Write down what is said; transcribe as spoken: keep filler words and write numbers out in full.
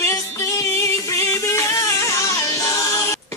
Best thing, baby, I love.